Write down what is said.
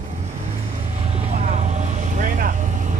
Wow. Raina.